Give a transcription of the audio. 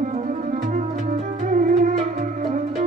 (no speech)